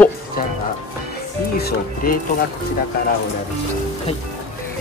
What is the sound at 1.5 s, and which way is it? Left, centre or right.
Speech, left.